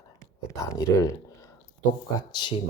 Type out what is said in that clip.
그 단위를 똑같이.